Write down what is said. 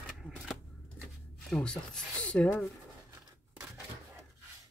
Ils ont sorti tout seuls.